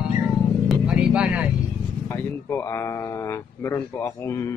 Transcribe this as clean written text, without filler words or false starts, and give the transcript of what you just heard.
Manibanay. Ayun po, meron po akong